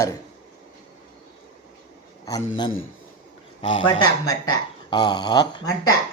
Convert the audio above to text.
அண்ணன். ஆ. மட்ட மட்ட. ஆ. மட்ட.